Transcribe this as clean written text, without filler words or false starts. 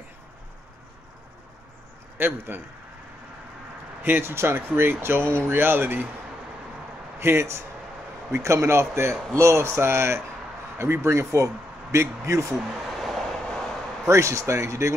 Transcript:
Everything. Hence, you trying to create your own reality. Hence, we coming off that love side and we bringing forth big, beautiful, gracious things. You dig?